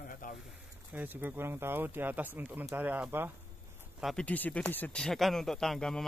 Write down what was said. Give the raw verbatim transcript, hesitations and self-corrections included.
Nggak tahu itu. Saya juga kurang tahu di atas untuk mencari apa. Tapi di situ disediakan untuk tangga.